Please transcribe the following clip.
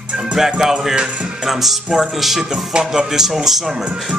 I'm back out here and I'm sparking shit the fuck up this whole summer.